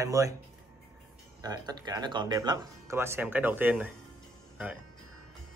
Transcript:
20. Đấy, tất cả nó còn đẹp lắm. Các bác xem cái đầu tiên này. Đấy.